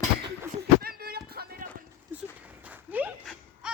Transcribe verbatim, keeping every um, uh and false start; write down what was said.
Ben böyle kameramanım. Yusuf. Ne?